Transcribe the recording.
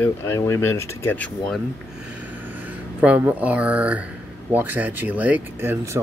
I only managed to catch one from our Waxahachie Lake, and so